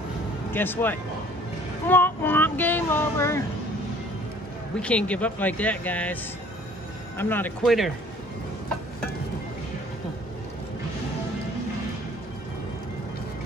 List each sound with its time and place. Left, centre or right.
0.5 s speech: centre
1.9 s child singing: centre
4.7 s a man's voice: centre
7.2 s a man's voice: centre